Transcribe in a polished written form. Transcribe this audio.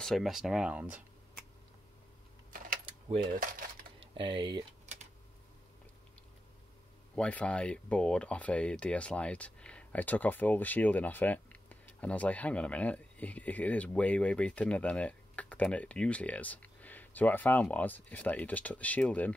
Also messing around with a Wi-Fi board off a DS Lite. I took off all the shielding off it, and I was like, hang on a minute, it is way, way, way thinner than it usually is. So what I found was, if that you just took the shielding